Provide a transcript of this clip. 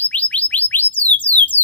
(no speech)